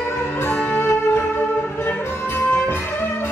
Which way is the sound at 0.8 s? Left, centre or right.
Left.